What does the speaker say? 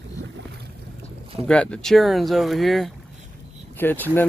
We've got the chirrins over here catching them.